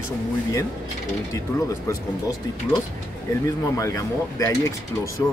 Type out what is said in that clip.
Hizo muy bien con un título, después con dos títulos. Él mismo amalgamó, de ahí